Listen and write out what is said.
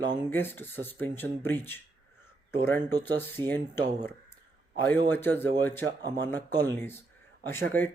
Longest suspension bridge, टोरँटोचा CN tower, आयोवाच्या जवळच्या अमाना colonies अशा काही.